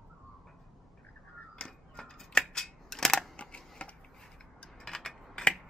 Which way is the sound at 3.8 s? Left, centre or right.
Left.